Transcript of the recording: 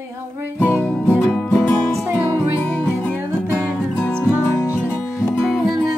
They are ringing, bells they are ringing, yeah, the band is marching, band.